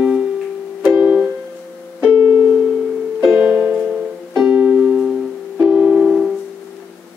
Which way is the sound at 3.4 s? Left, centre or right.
Centre.